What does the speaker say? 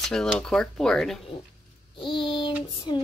For the little cork board. And some.